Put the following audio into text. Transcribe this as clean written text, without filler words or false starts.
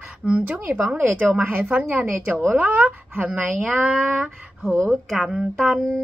唔中意幫你做咪係搵人嚟做咯，係咪啊？好簡單。